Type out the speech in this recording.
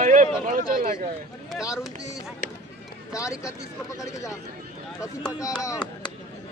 4:29, 4:31 को पकड़ के जा। शशि पकड़।